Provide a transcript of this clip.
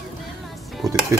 Put the